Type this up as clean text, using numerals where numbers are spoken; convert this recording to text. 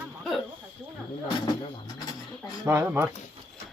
Mà.